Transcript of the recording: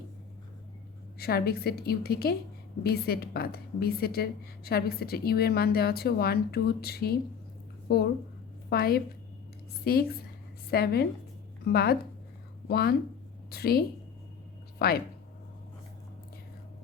সার্বিক set you থেকে B set বাদ। বি সেটের সার্বিক সেটের ইউ এর মান দেওয়া আছে 1 2 3 4 5 6 7 বাদ 1 3 5।